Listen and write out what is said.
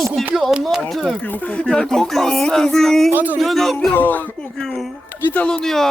Kokuyor, anla artık. Kokuyor, kokuyor, Ya kokuyor, kokuyor. At onu. Ya ne yapıyorsun? Kokuyor. Git al onu ya.